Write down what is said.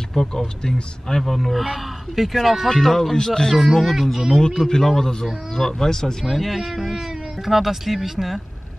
Bock auf Dings. Einfach nur. Wir können auch Hotdog und so Pilav ist so essen. Nohut und so, Nohutlu Pilav oder so. So. Weißt du, was ich meine? Ja, ich weiß. Genau das liebe ich, ne?